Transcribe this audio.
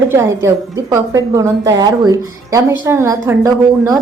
जी आहे ती अगदी परफेक्ट बनवून तयार होईल. या मिश्रणाला थंड होऊ न